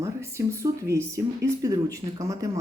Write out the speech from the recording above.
Номер 708 із підручника «Математика.